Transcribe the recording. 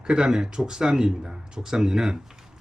그 다음에 족삼리입니다. 족삼리는